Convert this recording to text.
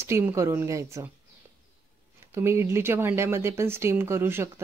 Steam करून घ्यायचं. तुम्ही इडलीच्या भांड्यामध्ये पण स्टीम करू शकता.